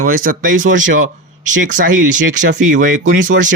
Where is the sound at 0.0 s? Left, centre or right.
Right.